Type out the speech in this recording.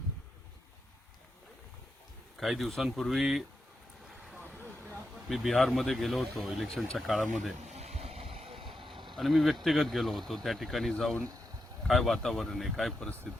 काही दिवसांपूर्वी मी बिहारमध्ये गेलो होतो इलेक्शनच्या काळामध्ये आणि मी व्यक्तिगत गेलो होतो. त्या ठिकाणी जाऊन काय वातावरण आहे, काय परिस्थिती.